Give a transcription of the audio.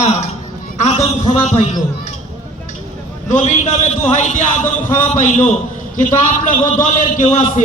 আদম ক্ষমা পাইল, নবীর নামে দোহাই দিয়ে আদম ক্ষমা পাইল, কিন্তু আপনার দলের কেউ আছে?